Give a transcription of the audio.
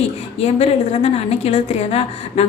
என் பேர் எழுதுறதா நான் அன்னைக்கு எழுத தெரியாதா? நான்.